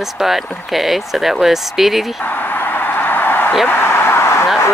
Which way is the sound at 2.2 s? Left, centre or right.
Left.